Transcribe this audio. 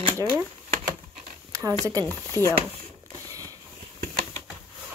How's it gonna feel?